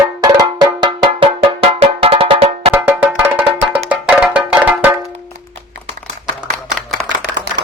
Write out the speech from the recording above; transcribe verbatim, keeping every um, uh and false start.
(no speech)